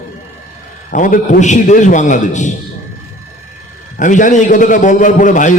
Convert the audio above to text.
আমাদের পড়শি দেশ বাংলাদেশ। আমি জানি এই কথাটা বলবার পরে ভাই।